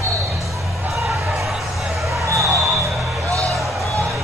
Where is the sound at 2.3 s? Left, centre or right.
Right.